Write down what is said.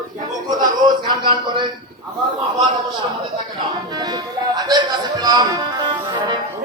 মুখ্যতা রোজ গান গান করে, আমার অবশ্য মনে থাকে না। হাতের কাছে পেলাম।